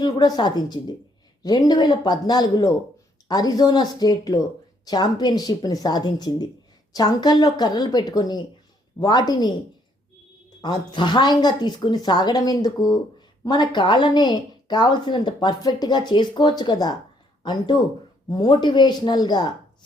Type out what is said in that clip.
కూడా సాధించింది. 2014లో అరిజోనా స్టేట్లో ఛాంపియన్షిప్ని సాధించింది. చంకల్లో కర్రలు పెట్టుకొని వాటిని సహాయంగా తీసుకుని సాగడం ఎందుకు, మన కాళ్ళనే కావలసినంత పర్ఫెక్ట్గా చేసుకోవచ్చు కదా అంటూ మోటివేషనల్గా.